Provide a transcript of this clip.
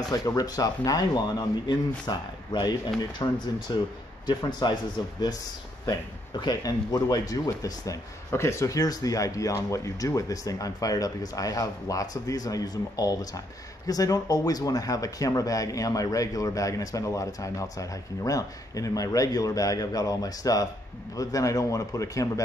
Like a ripstop nylon on the inside, right? And it turns into different sizes of this thing. Okay, and what do I do with this thing? Okay, so here's the idea on what you do with this thing. I'm fired up because I have lots of these and I use them all the time. Because I don't always want to have a camera bag and my regular bag, and I spend a lot of time outside hiking around. And in my regular bag, I've got all my stuff, but then I don't want to put a camera bag.